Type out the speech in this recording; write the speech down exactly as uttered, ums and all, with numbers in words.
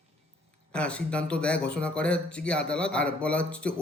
সিদ্ধান্ত দেয়, ঘোষণা করে হচ্ছে কি আদালত। আর বলা হচ্ছে যে।